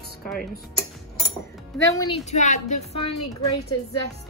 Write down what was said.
Scones. Then we need to add the finely grated zest.